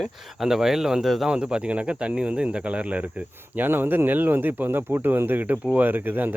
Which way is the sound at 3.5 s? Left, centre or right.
Right.